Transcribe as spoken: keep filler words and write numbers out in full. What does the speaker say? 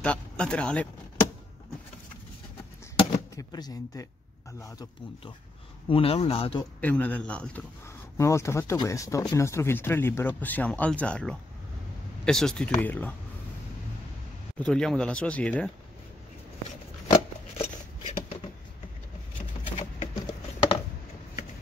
Laterale che è presente al lato, appunto, una da un lato e una dall'altro. Una volta fatto questo, il nostro filtro è libero, possiamo alzarlo e sostituirlo. Lo togliamo dalla sua sede.